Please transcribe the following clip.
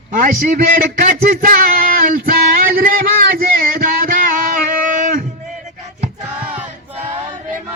अशी बेडकाची चाल चाल रे माझे दादा हो.